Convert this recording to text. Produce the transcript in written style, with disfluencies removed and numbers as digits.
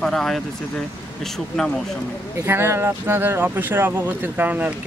করা হয় হচ্ছে যে শুকনা মৌসুমে। এখানে আপনাদের অফিসের অবগতির কারণে আর কি।